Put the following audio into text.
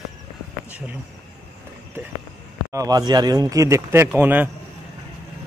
चलो देखते हैं। आवाज़ आ रही है उनकी, देखते हैं कौन है।